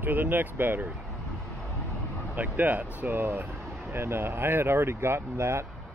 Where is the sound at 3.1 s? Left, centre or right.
Right.